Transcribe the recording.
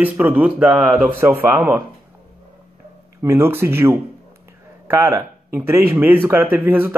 Esse produto da Oficial Pharma, ó, Minoxidil. Cara, em 3 meses o cara teve resultado.